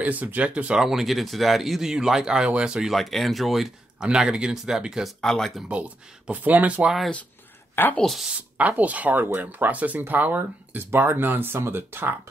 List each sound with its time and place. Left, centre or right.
0.0 s speech: right
0.8 s speech: centre
2.9 s speech: centre
4.0 s speech: centre
5.2 s speech: centre
5.7 s speech: centre
8.0 s speech: centre
8.3 s speech: right